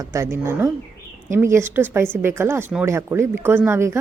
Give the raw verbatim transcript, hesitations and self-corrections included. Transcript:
ಹಾಕ್ತಾಯಿದ್ದೀನಿ ನಾನು. ನಿಮಗೆ ಎಷ್ಟು ಸ್ಪೈಸಿ ಬೇಕಲ್ಲ ಅಷ್ಟು ನೋಡಿ ಹಾಕ್ಕೊಳ್ಳಿ, because ನಾವೀಗ.